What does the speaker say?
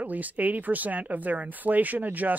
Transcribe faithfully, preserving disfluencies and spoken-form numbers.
At least eighty percent of their inflation-adjusted.